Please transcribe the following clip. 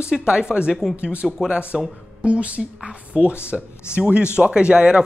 Ressuscitar e fazer com que o seu coração pulse a força. Se o Hisoka já era